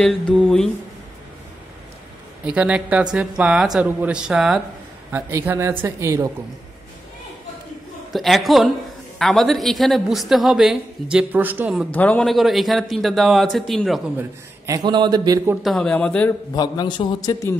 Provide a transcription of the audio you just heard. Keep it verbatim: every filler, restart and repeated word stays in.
দুই, এখানে একটা আছে পাঁচ আর উপরে সাত, আর এখানে আছে এই রকম। তো এখন আমাদের এখানে বুঝতে হবে যে প্রশ্ন, ধরো মনে করো এখানে তিনটা দেওয়া আছে তিন রকমের, এখন আমাদের বের করতে হবে আমাদের ভগ্নাংশ হচ্ছে তিন।